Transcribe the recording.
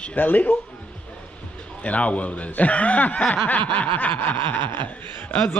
That legal? In our world, it is. That's